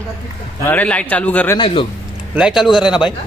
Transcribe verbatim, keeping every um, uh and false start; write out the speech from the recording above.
अरे, लाइट चालू कर रहे हैं ना ये लोग, लाइट चालू कर रहे हैं ना भाई।